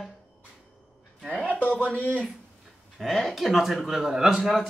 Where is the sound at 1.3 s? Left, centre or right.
Left.